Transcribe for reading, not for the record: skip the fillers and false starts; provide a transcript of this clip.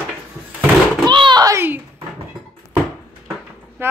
Why?